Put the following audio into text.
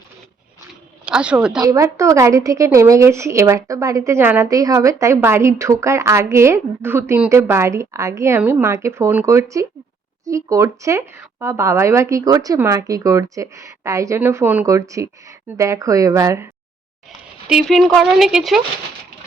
আসো। এবার তো গাড়ি থেকে নেমে গেছি, এবার তো বাড়িতে জানাতেই হবে। তাই বাড়ি ঢোকার আগে দু তিনটে বাড়ি আগে আমি মাকে ফোন করছি, কি করছে বা বাবাই বা কী করছে, মা কী করছে, তাই জন্য ফোন করছি। দেখো এবার। টিফিন করনি কিছু?